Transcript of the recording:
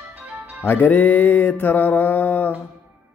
ሀገሬ ተራራ።